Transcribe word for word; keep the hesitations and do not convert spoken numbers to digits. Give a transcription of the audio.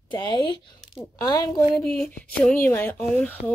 Today, I'm going to be showing you my own home.